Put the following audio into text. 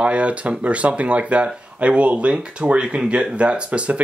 or something like that. I will link to where you can get that specific